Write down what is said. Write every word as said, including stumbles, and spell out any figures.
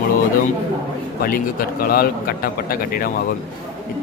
முழுவதும் பளிங்கு கற்களால் கட்டப்பட்ட கட்டிடமாகும்.